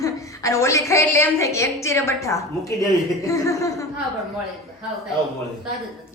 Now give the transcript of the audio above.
અને ઓલી ખાઈ એટલે એમ થાય કે એક ચીરે બઠ્ઠા. મૂકી દેવી. હા, પણ મળે હાવ. હાવ મળે. સ્વાદ જ નથી.